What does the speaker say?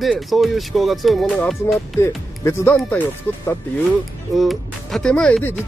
で、そういう思考が強いものが集まって別団体を作ったっていう建前で、実